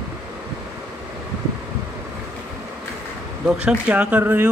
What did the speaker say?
Doctor साहब क्या कर रहे हो?